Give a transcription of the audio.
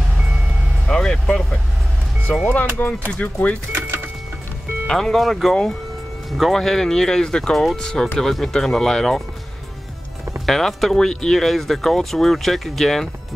Okay, perfect. So what I'm going to do quick, I'm gonna go ahead and erase the codes. Okay, let me turn the light off. And after we erase the codes, we'll check again.